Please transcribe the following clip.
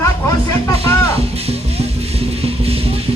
ครับขอเสียงปรบมือ